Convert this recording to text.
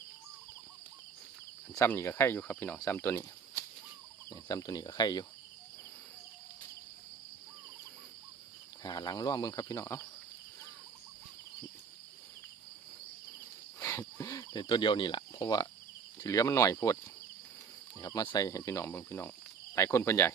อันซ้ำนี่ก็ไข่อยู่ครับพี่น้องซ้ำตัวนี้ นี่ซ้ำตัวนี้ก็ไข่อยู่ หาหลังร่องเบิ่งครับพี่น้องเอ้า เดี๋ยวตัวเดียวนี่แหละเพราะว่าที่เหลือมันหน่อยโพด นี่ครับมาใส่ให้พี่น้องเบิ่งพี่น้องหลายคนเพิ่นอยาก